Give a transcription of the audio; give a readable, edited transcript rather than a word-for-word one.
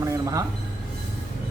నమః.